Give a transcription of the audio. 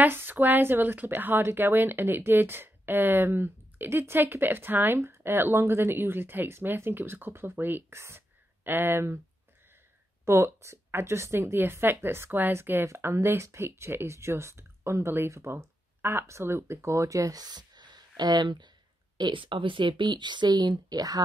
Yes, squares are a little bit harder going, and it did take a bit of time, longer than it usually takes me. I think it was a couple of weeks. But I just think the effect that squares give, and this picture is just unbelievable. Absolutely gorgeous. It's obviously a beach scene.